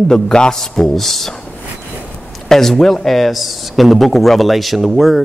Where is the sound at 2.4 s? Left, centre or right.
Centre.